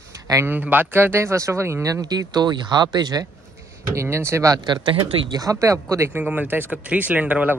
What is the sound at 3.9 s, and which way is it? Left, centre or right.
Speech, right.